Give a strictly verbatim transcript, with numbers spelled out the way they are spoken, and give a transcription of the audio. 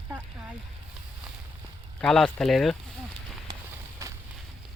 కాలా వస్తలేదు.